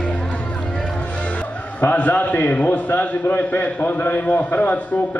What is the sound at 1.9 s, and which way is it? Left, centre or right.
A man's voice, left.